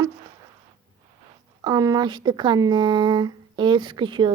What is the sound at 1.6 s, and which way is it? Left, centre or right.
Speech, centre.